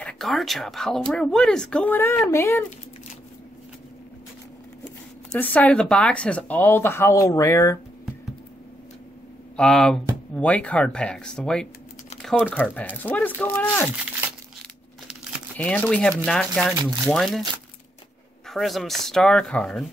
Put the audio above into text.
And a Garchomp Holo Rare. What is going on, man? This side of the box has all the Holo Rare white card packs, the white code card packs. What is going on? And we have not gotten one Prism Star card.